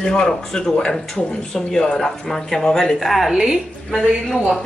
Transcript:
Vi har också då en ton som gör att man kan vara väldigt ärlig. Men det låter